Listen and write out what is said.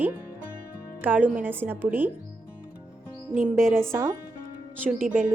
ಕಾಳು ಮೆಣಸಿನ ಪುಡಿ, ನಿಂಬೆ ರಸ, ಶುಂಠಿ ಬೆಳ್ಳುಳ್ಳಿ.